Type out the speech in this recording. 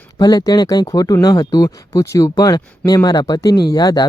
ભલે તેણે કંઈ ખોટું ન હતું પૂછ્યું, પણ મેં મારા પતિની યાદ.